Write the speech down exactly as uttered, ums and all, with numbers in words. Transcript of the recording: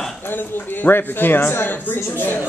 Learners will be able to Rap it, Keon. Sound like a preacher now.